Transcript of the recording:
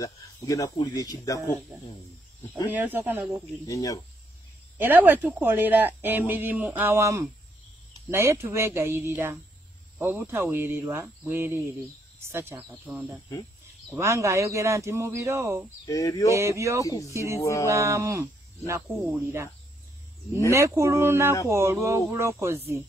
Mugenda kuwulira ekiddako. Olunyiriri olusooka n'olwokubiri. Nyenyabo. Era bwe tukolera emirimu awamu naye tubeegayirira obutaweererwa bwereere kisa kya Katonda. Kubanga ayogera nti mu biro eby'okukkirizibwamu nakuwulira, ne ku lunaku olw'obulokozi.